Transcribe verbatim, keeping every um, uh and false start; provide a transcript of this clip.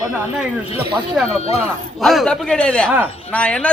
வந்து அண்ணா யூனிவர்சிட்டியில ஃபர்ஸ்ட் அங்கே போறானா? அது தப்பு கிடையாது. ஆ. நான் என்ன.